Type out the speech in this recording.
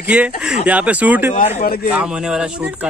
देखिए यहाँ पे शूट काम होने वाला शूट का।